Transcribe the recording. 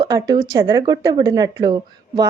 అటు చెదరగొట్టబడినట్లు.